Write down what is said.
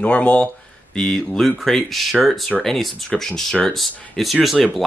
Normal, the Loot Crate shirts or any subscription shirts, it's usually a black.